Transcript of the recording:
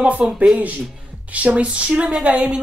Uma fanpage que chama Estilo MHM.